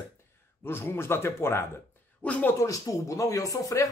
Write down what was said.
nos rumos da temporada. Os motores turbo não iam sofrer.